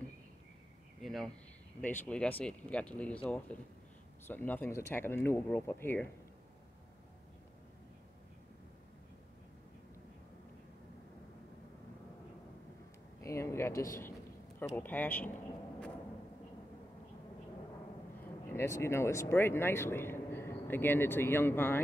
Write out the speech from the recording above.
You know, basically that's it. Got the leaves off, and so nothing's attacking the newer growth up here. And we got this Purple Passion. And that's, you know, it's spread nicely. Again, it's a young vine.